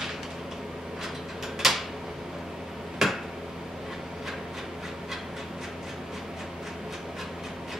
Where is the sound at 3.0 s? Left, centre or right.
Centre.